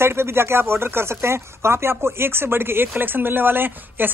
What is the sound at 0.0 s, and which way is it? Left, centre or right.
Speech, right.